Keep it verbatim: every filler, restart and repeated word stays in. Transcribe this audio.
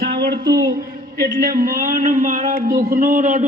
આવડતું, એટલે મન મારા દુઃખનો રડો.